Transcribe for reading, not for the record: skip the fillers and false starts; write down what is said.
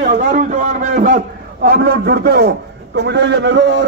हजारों जवान मेरे साथ आप लोग जुड़ते हो, तो मुझे ये नजर आ।